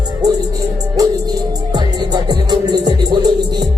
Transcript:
ഒരുത്തി ഒരുത്തി കള്ളിക്കാട്ടിലെ മുള്ളു ചെടി പോലൊരുത്തി.